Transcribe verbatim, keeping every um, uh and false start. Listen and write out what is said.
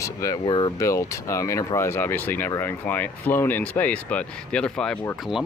That were built. Um, Enterprise obviously never having fly, flown in space, but the other five were Columbia.